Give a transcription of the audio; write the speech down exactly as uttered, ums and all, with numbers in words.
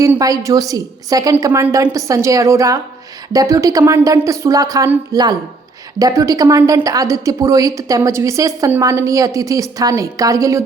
Nitinbhai Joshi, second commandant Sanjay Arora, deputy commandant Sulakhan Lal, deputy commandant Aditya Purohit તેમજ વિશેષ સન્માનનીય અતિથિ સ્થાને કારગિલ.